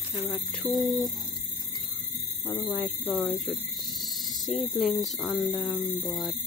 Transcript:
There are two other white flowers with seedlings on them, but